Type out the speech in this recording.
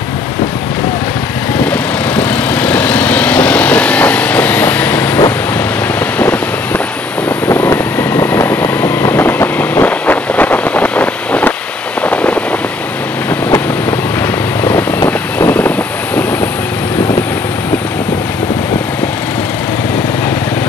(no speech)